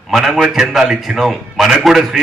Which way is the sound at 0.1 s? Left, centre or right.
Centre.